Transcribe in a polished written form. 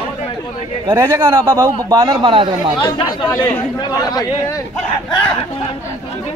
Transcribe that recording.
करे जगह ना बाबू बानर बना दो मार।